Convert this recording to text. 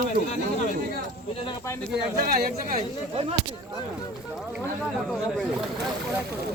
এক জায়গায়।